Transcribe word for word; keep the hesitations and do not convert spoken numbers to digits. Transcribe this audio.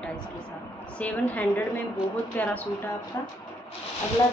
इसके साथ। Seven hundred में बहुत प्यारा सूट है आपका। अगला।